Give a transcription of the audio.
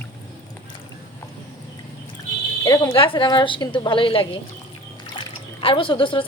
এরকম গাছের আনারস কিন্তু ভালোই লাগে। আর বছর দোসরা।